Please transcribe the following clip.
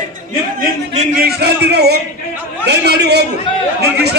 ನಿನ್ಗೆ ಇಷ್ಟ ಇದ್ರೆ ಹೋಗು, ದಯಮಾಡಿ ಹೋಗು. ನಿನ್ಗೆ ಇಷ್ಟ.